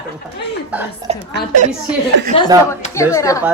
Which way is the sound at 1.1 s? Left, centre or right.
Centre.